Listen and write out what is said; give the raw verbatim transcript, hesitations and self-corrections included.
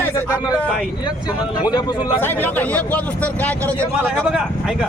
करणार नाही. उद्यापासून साहेब, आता एक वाजूस तर काय करायचं? तुम्हाला हे बघा, ऐका.